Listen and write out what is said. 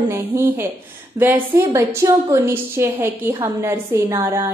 नहीं है। वैसे बच्चों को निश्चय है कि हम नर से नारायण।